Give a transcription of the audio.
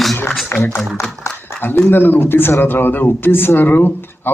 Musicians ತರಕ್ಕಾಗಿದ್ದು. ಅಲ್ಲಿಂದ ನಾನು Uppi sir ಹತ್ರ ಹೋದೆ. ಉಪ್ಪಿ ಸರು.